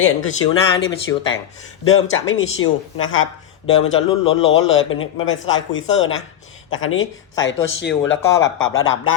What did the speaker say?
ที่เห็นคือชิวหน้านี่เป็นชิวแต่ง เดิมจะไม่มีชิวนะครับ เดิมมันจะรุ่นล้นๆเลยมันเป็นสไตล์ cruiser นะ แต่ครั้นี้ใส่ตัวชิวแล้วก็แบบปรับระดับได้